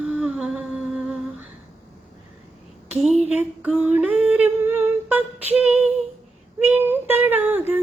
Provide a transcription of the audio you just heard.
കിഴക്കുണരും പക്ഷി വിൺതടാക.